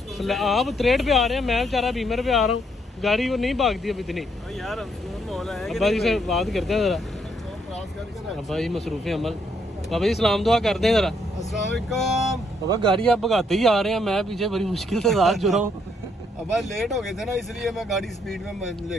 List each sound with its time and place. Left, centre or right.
0.2 s speech: centre
5.3 s speech: centre
8.5 s speech: centre
12.6 s speech: centre
13.0 s speech: centre